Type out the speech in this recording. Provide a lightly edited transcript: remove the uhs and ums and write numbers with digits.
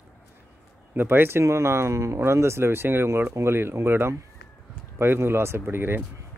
இந்த பயிற்சியின் மூலம் நான் உணர்ந்த சில விஷயங்களை உங்களிடம் பகிர்ந்து கொள்ள ஆசைப்படுகிறேன்.